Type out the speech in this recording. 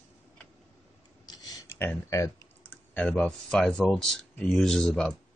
And at about 5 volts, it uses about